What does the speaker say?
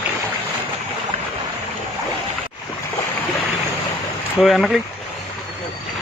వెనకలి.